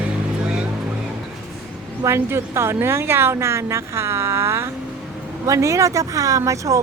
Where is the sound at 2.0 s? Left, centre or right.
Right.